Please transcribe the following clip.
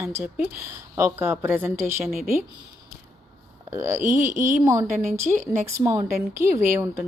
అని చెప్పి ఒక ప్రజెంటేషన్ ఇది. ఈ మౌంటైన్ నుంచి నెక్స్ట్ మౌంటైన్కి వే ఉంటుంది.